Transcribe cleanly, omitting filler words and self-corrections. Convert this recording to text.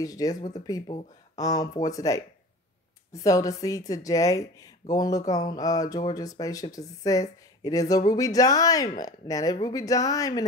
Just with the people for today. So to see today, go and look on Georgia Spaceship to Success. It is a ruby diamond. Now that ruby diamond.